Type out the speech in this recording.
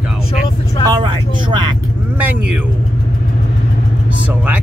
Go. Shut off the track. All right, track menu. Select.